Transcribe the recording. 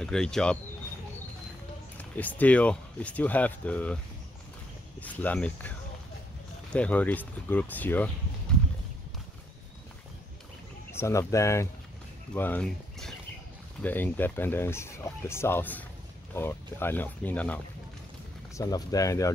A great job. You still have the Islamic terrorist groups here. Some of them want the independence of the south or the island of Mindanao. Some of them, they are